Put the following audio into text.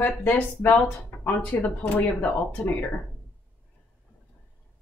Put this belt onto the pulley of the alternator.